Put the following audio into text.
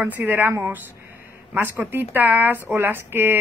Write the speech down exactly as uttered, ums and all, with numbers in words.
Consideramos mascotitas o las que